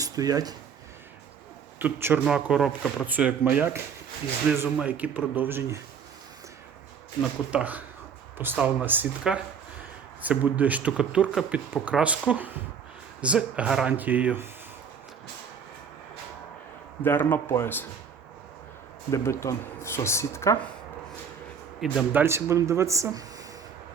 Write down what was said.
Стоять. Тут чорна коробка працює як маяк, і знизу маяки продовжені на кутах. Поставлена сітка. Це буде штукатурка під покраску з гарантією. Дермапояс. Де бетон, все сітка. Ідемо далі, будемо дивитися.